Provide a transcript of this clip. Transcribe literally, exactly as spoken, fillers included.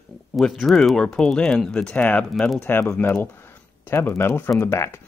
Withdrew or pulled in the tab, metal tab of metal, tab of metal from the back.